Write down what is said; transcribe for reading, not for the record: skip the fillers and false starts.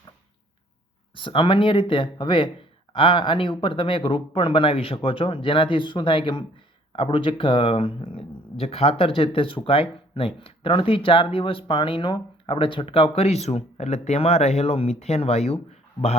સામાન્ય રીતે હવે આની ઉપર તમે એક રૂપ પણ બનાવી શકો છો, જેનાથી શું થાય કે આપણું જે ખાતર છે તે સુકાય નહીં. 3થી 4 દિવસ પાણીનો આપણે છંટકાવ કરીશું એટલે તેમાં રહેલો મિથેન વાયુ બહાર.